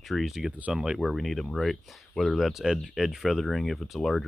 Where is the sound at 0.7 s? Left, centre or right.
Centre.